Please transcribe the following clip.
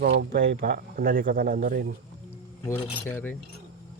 Magpaipa, nalikot na ano rin. Mura pa siya rin.